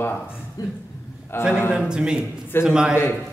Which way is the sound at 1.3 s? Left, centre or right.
Left.